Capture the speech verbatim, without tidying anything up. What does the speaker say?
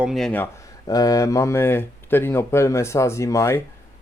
Wspomnienia. E, mamy Pterinopelmę sazimai.